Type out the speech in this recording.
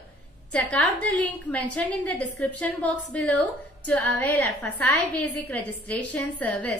Check out the link mentioned in the description box below to avail our FSSAI Basic Registration Service.